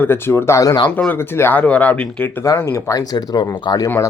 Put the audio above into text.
கட்சி வருது, அதில் நாம் தமிழர் கட்சியில் யார் வரா அப்படின்னு கேட்டு தான் நீங்கள் பாயிண்ட்ஸ் எடுத்துகிட்டு வரணும். காளியம்மாளை.